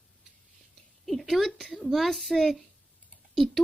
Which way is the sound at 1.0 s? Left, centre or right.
Centre.